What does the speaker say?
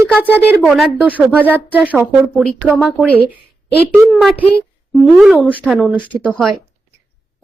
কাচাদের বর্ণাঢ্য শোভাযাত্রা শহর পরিক্রমা করে এটিম মাঠে মূল অনুষ্ঠান অনুষ্ঠিত হয়।